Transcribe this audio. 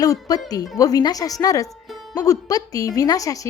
उत्पत्ती व विनाश असणारच. मग उत्पत्ती विनाशाशी.